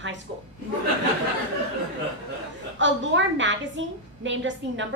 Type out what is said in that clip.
High School. Allure magazine named us the number